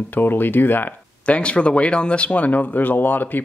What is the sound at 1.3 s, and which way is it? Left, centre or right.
Speech, centre.